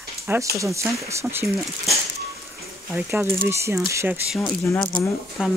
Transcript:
À 65 centimes. Alors, les cartes de vœux ici, hein, chez Action, il y en a vraiment pas mal.